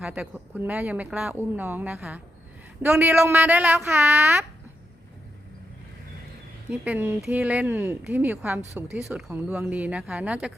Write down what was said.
แต่คุณแม่ยังไม่กล้าอุ้มน้องนะคะ ดวงดีลงมาได้แล้วครับ นี่เป็นที่เล่นที่มีความสุขที่สุดของดวงดีนะคะ น่าจะ